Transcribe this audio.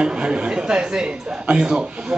はいはい。絶対せえへん。ありがとう。